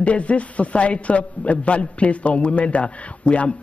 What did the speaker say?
There's this societal value placed on women that we are